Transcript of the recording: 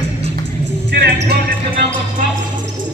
See that bucket to number 12.